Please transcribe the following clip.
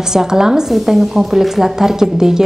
Tavsiya qilamiz. Vitamin komplekslar tarkibidagi.